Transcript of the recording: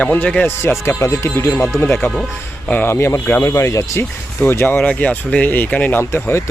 এমন জায়গায় আসছি, আজকে আপনাদেরকে ভিডিওর মাধ্যমে দেখাবো। আমি আমার গ্রামের বাড়ি যাচ্ছি, তো যাওয়ার আগে আসলে এইখানে নামতে হয়।